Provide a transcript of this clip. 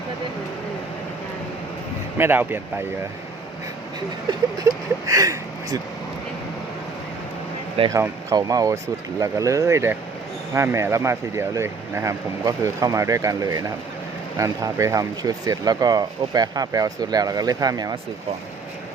แม่ดาวเปลี่ยนไปเหรอ ได้เขามาเอาสุดแล้วก็เลยได้ พาแม่แล้วมาทีเดียวเลยนะครับ ผมก็คือเข้ามาด้วยกันเลยนะครับ นั่นพาไปทำชุดเสร็จแล้วก็โอ้แปลผ้าไปเอาชุดแล้วแล้วก็เลยพาแม่มาซื้อของ